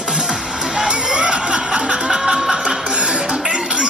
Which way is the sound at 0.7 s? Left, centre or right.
Right.